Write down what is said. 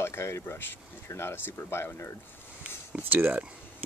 Coyote brush if you're not a super bio nerd. Let's do that.